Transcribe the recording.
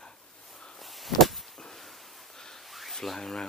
Flying around.